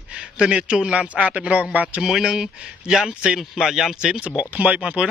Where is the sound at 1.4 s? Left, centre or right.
Right.